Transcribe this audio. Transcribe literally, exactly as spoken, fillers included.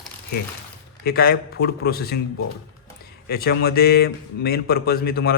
हे हे काय food processing bowl. याच्यामध्ये मेन पर्पज मी तुम्हाला.